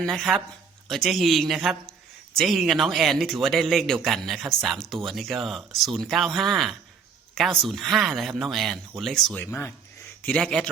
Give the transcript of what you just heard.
นะครับเออเจ๊ฮิงนะครับ เจ๊ฮิงกับน้องแอนนี่ถือว่าได้เลขเดียวกันนะครับ3ตัวนี่ก็095 905นะครับน้องแอนโหเลขสวยมาก ทีแรกแอด